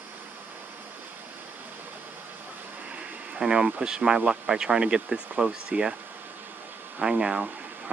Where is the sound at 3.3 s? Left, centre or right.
Centre.